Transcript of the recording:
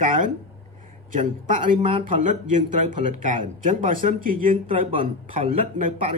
កើន ចឹងបរិមាណផលិតយើងត្រូវផលិតកើន។ ចឹងបើសិនជាយើងត្រូវផលិតនៅបរិ